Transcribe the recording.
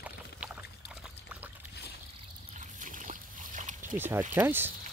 Jeez, hard case.